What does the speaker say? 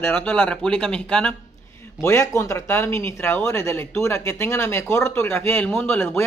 Literato de la República Mexicana. Voy a contratar administradores de lectura que tengan la mejor ortografía del mundo. Les voy